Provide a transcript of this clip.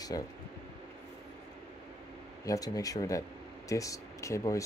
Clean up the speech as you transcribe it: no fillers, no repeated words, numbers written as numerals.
So you have to make sure that this cable is